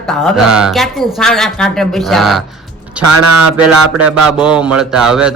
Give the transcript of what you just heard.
હવે ક્યાંથી છાણા કાઢે બિચારા. છાણા પેલા આપણે બા બહુ મળતા, હવે.